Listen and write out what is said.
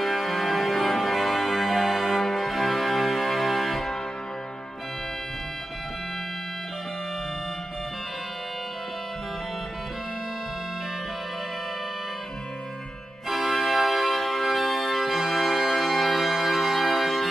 (no speech)